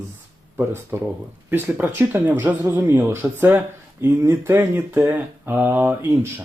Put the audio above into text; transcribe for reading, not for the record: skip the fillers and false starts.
З пересторогою. Після прочитання вже зрозуміло, що це і не те, ні те, а інше.